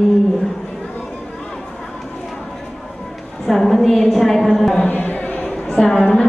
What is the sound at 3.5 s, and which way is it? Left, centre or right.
A woman's voice, centre.